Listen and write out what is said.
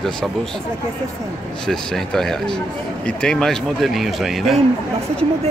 Dessa bolsa? Essa aqui é 60. R$ 60. Isso. E tem mais modelinhos aí, né? Tem bastante modelinho.